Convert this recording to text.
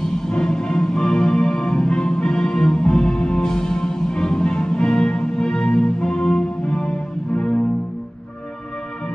(no speech)